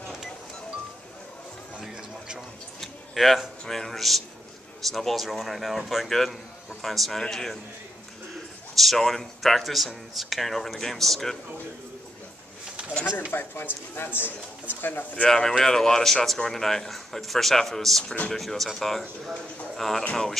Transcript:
You guys march on. Yeah, I mean, we're just snowballs rolling right now. We're playing good, and we're playing some energy, and it's showing in practice, and it's carrying over in the games. It's good. But 105 points, I mean, that's quite enough. Yeah, I mean, we had a lot of shots going tonight. Like the first half, it was pretty ridiculous, I thought. I don't know. We